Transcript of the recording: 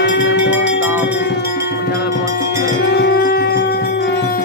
मोर नाम।